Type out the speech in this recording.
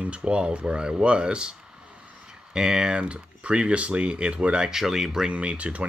12 where I was, and previously it would actually bring me to